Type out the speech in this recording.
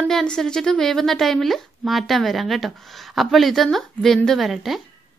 അനുസരിച്ചിട്ട് വേവുന്ന ടൈമിൽ മാറ്റാൻ വരാം കേട്ടോ. അപ്പോൾ ഇതൊന്ന് വെന്ത് വരട്ടെ.